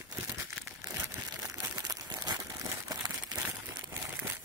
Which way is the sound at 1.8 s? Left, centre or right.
Right.